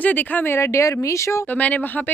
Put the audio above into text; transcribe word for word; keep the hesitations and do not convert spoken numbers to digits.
मुझे दिखा मेरा डियर मीशो, तो मैंने वहाँ पे।